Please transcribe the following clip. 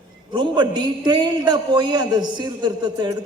ரொம்ப டீட்டெயில்டாக போய் அந்த சீர்திருத்தத்தை எடுத்து.